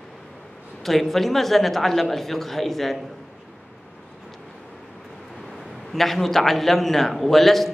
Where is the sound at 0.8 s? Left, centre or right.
Centre.